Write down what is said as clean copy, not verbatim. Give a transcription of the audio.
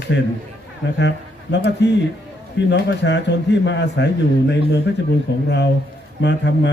นะครับ แล้วก็ที่พี่น้องประชาชนที่มาอาศัยอยู่ในเมืองเพชรบูรณ์ของเรามาทำมา